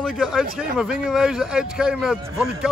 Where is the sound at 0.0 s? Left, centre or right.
Centre.